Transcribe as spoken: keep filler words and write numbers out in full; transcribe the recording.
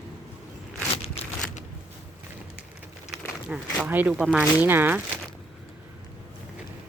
อ่ะก็ให้ดูประมาณนี้นะ